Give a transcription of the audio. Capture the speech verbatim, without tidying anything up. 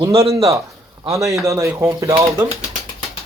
Bunların da anayı danayı komple aldım.